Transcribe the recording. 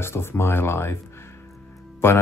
Of my life. But